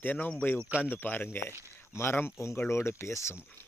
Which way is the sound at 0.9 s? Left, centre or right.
Left.